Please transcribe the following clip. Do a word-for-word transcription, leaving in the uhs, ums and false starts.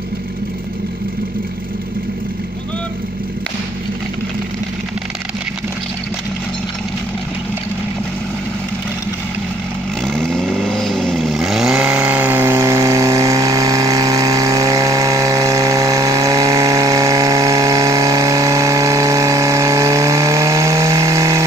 (no speech)